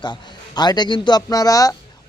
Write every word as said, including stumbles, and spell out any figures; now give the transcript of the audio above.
আর এটা কিন্তু আপনারা।